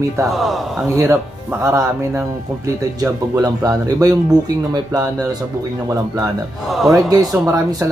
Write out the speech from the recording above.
Kumita. Ang hirap makarami ng completed job pag walang planner. Iba yung booking na may planner sa booking na walang planner. Alright guys, so maraming salamat.